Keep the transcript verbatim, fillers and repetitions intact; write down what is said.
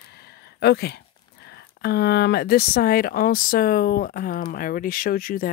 Okay. Um, this side also, um, I already showed you that.